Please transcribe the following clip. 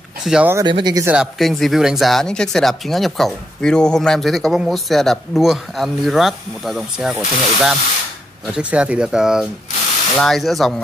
Xin chào các bác đến với kênh xe đạp, kênh review đánh giá những chiếc xe đạp chính hãng nhập khẩu. Video hôm nay em giới thiệu các bác mẫu xe đạp đua Anirat, một là dòng xe của thương hiệu Gian. Và chiếc xe thì được lai giữa dòng.